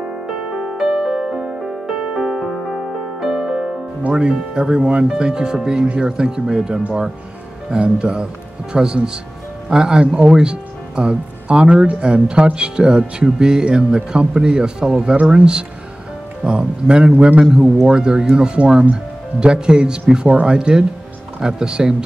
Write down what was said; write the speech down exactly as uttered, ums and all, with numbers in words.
Good morning, everyone. Thank you for being here. Thank you, Mayor Dunbar, and uh, the presence. I, I'm always uh, honored and touched uh, to be in the company of fellow veterans, uh, men and women who wore their uniform decades before I did at the same